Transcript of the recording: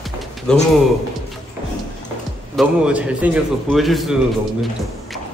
너무 너무 잘생겨서 보여줄 수는 없는 점.